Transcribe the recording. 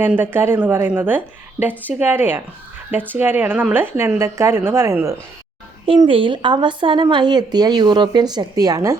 ലന്തക്കാരെന്ന് പറയുന്നത് ഡച്ചുകാരെയാണ്. ഡച്ചുകാരെയാണ് നമ്മൾ ലന്തക്കാരെന്ന് പറയുന്നത്. ഇന്ത്യയിൽ അവസാനമായി എത്തിയ യൂറോപ്യൻ ശക്തിയാണ്